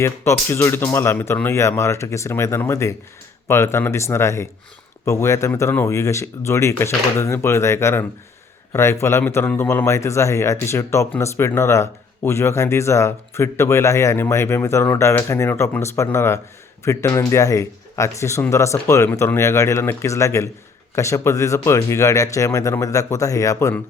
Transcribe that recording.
एक टॉपची जोडी तुम्हाला मित्रांनो या महाराष्ट्र केसरी मैदानामध्ये पळताना दिसणार आहे. बघूया आता मित्रांनो, ही जोडी कशा पद्धतीने पळत आहे, कारण रायफल हा मित्रांनो तुम्हाला माहितीच आहे, अतिशय टॉपनस पेडणारा उजव्या खांदीचा फिट्ट बैल आहे आणि माहिब्या मित्रांनो डाव्या खांदीने टॉपनस पाडणारा फिट्ट नंदी आहे. अतिशय सुंदर असा पळ मित्रांनो या गाडीला नक्कीच लागेल. कशा पद्धतीचा पळ ही गाडी आजच्या या मैदानामध्ये दाखवत आहे आपण.